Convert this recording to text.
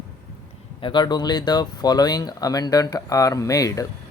Accordingly, the following amendment are made.